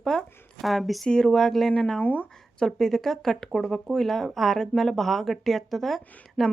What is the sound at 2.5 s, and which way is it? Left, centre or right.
Speech, centre.